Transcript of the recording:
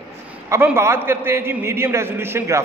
अब हम बात करते हैं जी medium resolution graphics.